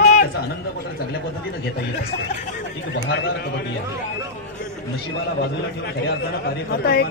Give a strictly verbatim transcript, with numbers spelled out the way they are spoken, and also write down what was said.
त्याचा आनंद मात्र चांगल्या पद्धतीनं घेता येत असतो. एक बहारदार कबड्डी आहे. नशिबाला बाजूला ठेवून खऱ्या अर्थानं कार्य. आता एक.